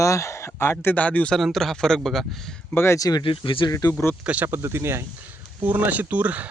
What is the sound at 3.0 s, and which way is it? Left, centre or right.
Speech, left.